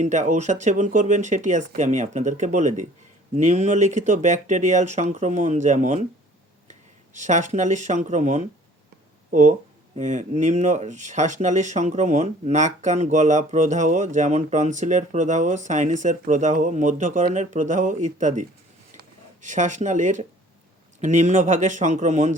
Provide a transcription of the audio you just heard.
তিনটা ঔষধ সেবন করবেন সেটি আজকে আমি আপনাদেরকে বলে দিই। নিম্নলিখিত ব্যাকটেরিয়াল সংক্রমণ যেমন শ্বাসনালীর সংক্রমণ ও নিম্ন শ্বাসনালীর সংক্রমণ, নাক কান গলা প্রদাহ যেমন টনসিলের প্রদাহ, সাইনাসের প্রদাহ, মধ্যকর্ণের প্রদাহ ইত্যাদি। শ্বাসনালীর নিম্নভাগের সংক্রমণ।